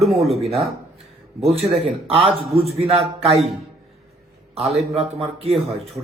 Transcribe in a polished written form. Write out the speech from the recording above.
মৌলবী না, বলছে দেখেন, আজ বুঝবি না কাইল, আলেমরা তোমার কে হয়, ছোট।